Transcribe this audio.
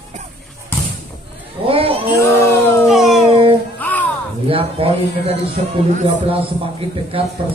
Oh. Ya, poin menjadi 10-12, semakin dekat.